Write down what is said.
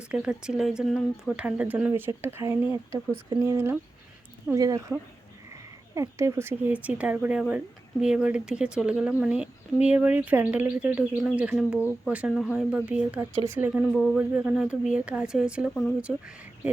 ফুচকা খাচ্ছিলো, এই জন্য আমি ঠান্ডার জন্য বেশি একটা খাইনি, একটা ফুচকা নিয়ে নিলাম। ওই যে দেখো, একটাই ফুচকা খেয়েছি। তারপরে আবার বিয়েবাড়ির দিকে চলে গেলাম, মানে বিয়েবাড়ির প্যান্ডেলের ভিতরে ঢুকে গেলাম, যেখানে বউ বসানো হয় বা বিয়ের কাজ চলছিল। এখানে বউ বসবে, এখানে হয়তো বিয়ের কাজ হয়েছিল কোনো কিছু।